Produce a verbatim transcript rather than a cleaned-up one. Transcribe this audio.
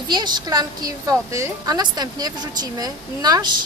Dwie szklanki wody, a następnie wrzucimy nasz